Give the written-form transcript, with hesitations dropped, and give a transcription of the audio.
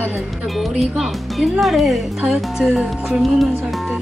머리가 옛날에 다이어트 굶으면서 할 때.